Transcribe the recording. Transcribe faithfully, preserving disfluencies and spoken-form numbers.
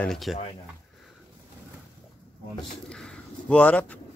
Aynı ki. Aynen. Bu Arap.